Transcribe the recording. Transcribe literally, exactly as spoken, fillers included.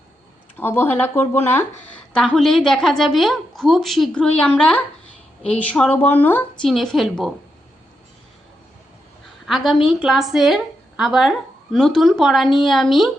অবহেলা করব না, তাহলেই দেখা যাবে খুব শীঘ্রই আমরা এই স্বরবর্ণ চিনে ফেলব। আগামী ক্লাসের আবার নতুন পড়া নিয়ে আমি।